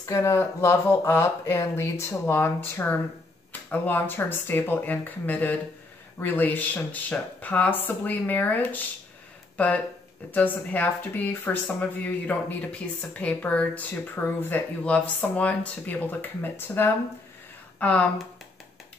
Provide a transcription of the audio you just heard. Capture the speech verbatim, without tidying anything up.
Gonna level up and lead to long-term, a long-term stable and committed relationship, possibly marriage, but it doesn't have to be. For some of you, you don't need a piece of paper to prove that you love someone to be able to commit to them. Um,